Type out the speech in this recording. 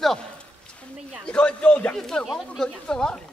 走，你可走点，你走啊，我不去，你走啊。